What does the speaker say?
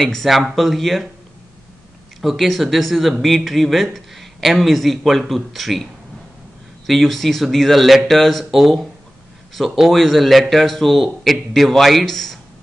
Example here. Okay, so this is a BTree with m is equal to 3. So you see, so these are letters O. So O is a letter, so it divides.